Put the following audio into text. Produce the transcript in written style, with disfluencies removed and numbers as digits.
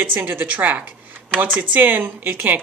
Fits into the track. Once it's in, it can't.